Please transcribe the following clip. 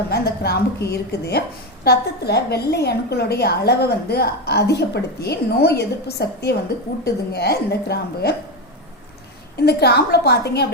இந்த கிராம்புக்கு இருக்குது. ரத்தத்தில் வெள்ளை அணுக்களுடைய அளவை வந்து அதிகப்படுத்தி நோய் எதிர்ப்பு சக்தியை வந்து கூட்டுதுங்க இந்த கிராம்பு. இந்த கிராம்பில் பார்த்தீங்க.